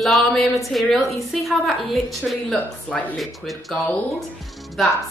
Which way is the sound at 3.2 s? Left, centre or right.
Centre.